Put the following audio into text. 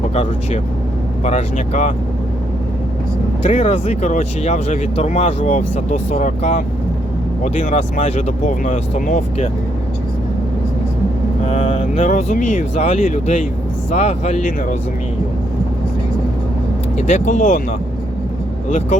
Кажучи, порожняка. Три рази, коротше, я вже відтормажувався до 40, один раз майже до повної остановки. Не розумію взагалі людей, взагалі не розумію. Іде колона. Легкова.